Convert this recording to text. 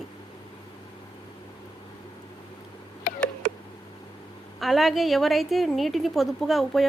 అలాగే ఎవరైతే నీటిని పొదుపుగా ఉపయోగ.